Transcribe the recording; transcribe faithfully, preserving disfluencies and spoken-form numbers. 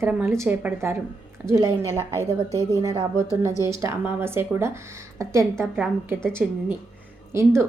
కార్యక్రమాలు చేపడతారు. జూలై నెల ఐదవ తేదీన రాబోతున్న జ్యేష్ఠ అమావాస్య కూడా అత్యంత ప్రాముఖ్యత చెందింది. హిందూ.